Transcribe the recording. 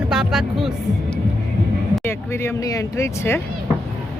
બાપા ખુશ. એક્વેરિયમની એન્ટ્રી છે.